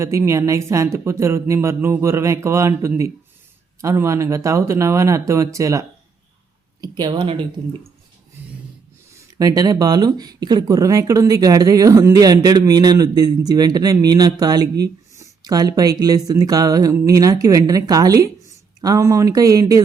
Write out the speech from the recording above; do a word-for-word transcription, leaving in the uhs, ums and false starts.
మీ అన్నయ్యకి శాంతి పూజ జరుగుతుంది, మరి నువ్వు గుర్రం ఎక్కవా అంటుంది అనుమానంగా. తాగుతున్నావా అని అర్థం వచ్చేలా ఎక్కావా అని అడుగుతుంది. వెంటనే బాలు ఇక్కడ గుర్రం ఎక్కడుంది, గాడిదగా ఉంది అంటాడు మీనాను ఉద్దేశించి. వెంటనే మీనా కాలికి కాలి పైకి లేస్తుంది. కా మీనాకి వెంటనే కాలి, ఆ మౌనిక ఏంటి?